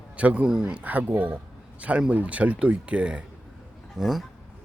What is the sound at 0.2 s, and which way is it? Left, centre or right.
Speech, right.